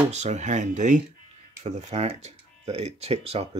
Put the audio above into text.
Also handy for the fact that it tips up.